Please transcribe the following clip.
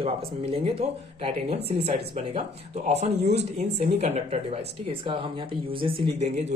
जब आपस में मिलेंगे तो टाइटेनियम सिलिसाइड्स बनेगा। तो often used in semiconductor device, ठीक है। इसका हम यहाँ पे यूजेस ही लिख देंगे, जो